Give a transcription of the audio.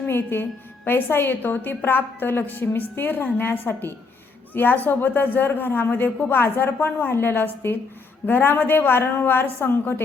येते, पैसा येतो, ती प्राप्त लक्ष्मी स्थिर राहण्यासाठी. यासोबतच जर घरामध्ये खूप आजारपण वाढलेलं असतील, घरामध्ये वारंवार संकट.